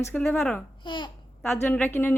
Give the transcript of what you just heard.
খেলতে পারো? হ্যাঁ। তার জন্য এটা কিনে।